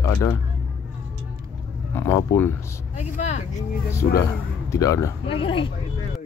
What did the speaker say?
Ada maupun sudah tidak ada. Lagi.